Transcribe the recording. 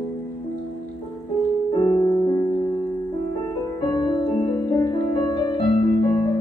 (no speech)